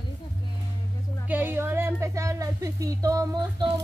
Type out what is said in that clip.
Que yo le empecé a hablar, pues sí, todos.